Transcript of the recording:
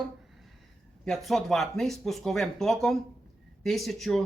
500 ватний з пусковим током 1000.